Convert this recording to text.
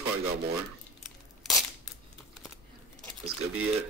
Probably got more. This could be it.